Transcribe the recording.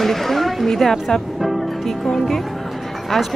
उम्मीद है आप सब ठीक होंगे। आज।